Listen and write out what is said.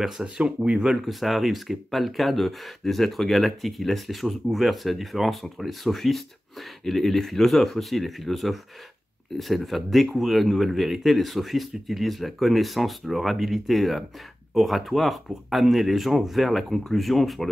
Conversation où ils veulent que ça arrive, ce qui n'est pas le cas des êtres galactiques. Ils laissent les choses ouvertes. C'est la différence entre les sophistes et les philosophes aussi. Les philosophes essaient de faire découvrir une nouvelle vérité. Les sophistes utilisent la connaissance de leur habilité oratoire pour amener les gens vers la conclusion.